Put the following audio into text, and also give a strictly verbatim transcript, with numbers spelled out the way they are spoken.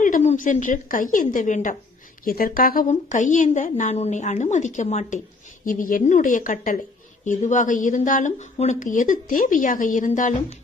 யாரிடமும் சென்று கையேந்த வேண்டாம். எதற்காகவும் கையேந்த நான் உன்னை அனுமதிக்க மாட்டேன். இது என்னுடைய கட்டளை. எதுவாக இருந்தாலும், உனக்கு எது தேவையாக இருந்தாலும்.